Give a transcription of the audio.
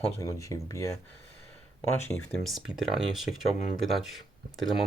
Może go dzisiaj wbiję. Właśnie w tym speedrunie jeszcze chciałbym wydać tyle.